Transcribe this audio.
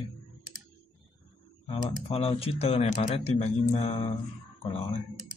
Bạn follow Twitter này và retweet bài ghim của nó này.